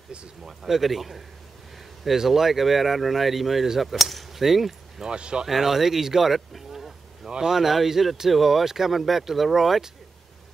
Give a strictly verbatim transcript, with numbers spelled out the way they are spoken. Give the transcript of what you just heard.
This is my Look at him. There's a lake about a hundred and eighty metres up the thing. Nice shot. And I think he's got it. I know, Nice shot. He's hit it too high. It's coming back to the right.